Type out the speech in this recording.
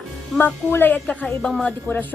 Makulay at kakaibang mga dekorasyon.